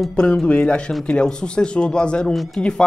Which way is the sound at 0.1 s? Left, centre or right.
Centre.